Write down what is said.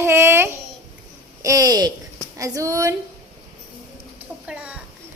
हे एक. अजून? तुकडा.